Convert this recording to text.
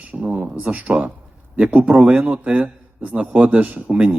Ну, за що? Яку провину ти знаходиш у мені?